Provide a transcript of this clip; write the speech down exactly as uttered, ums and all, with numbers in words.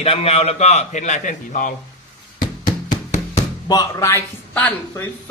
ดำเงาแล้วก็ paint ลายเส้นสีทอง เบาะลายคริสตัลส